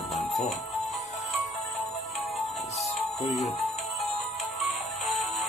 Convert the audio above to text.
Phone. It's pretty good.